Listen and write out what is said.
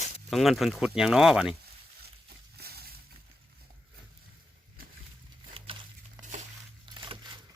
ทองเงินเพิ่นขุดหยังน้อบัดนี้